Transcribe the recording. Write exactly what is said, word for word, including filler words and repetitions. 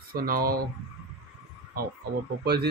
So now our, our purpose is.